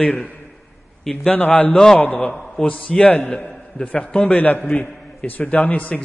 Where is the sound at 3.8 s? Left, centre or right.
Left.